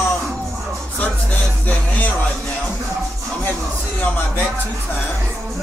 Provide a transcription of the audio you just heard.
Circumstances at hand right now. I'm having the city on my back 2 times.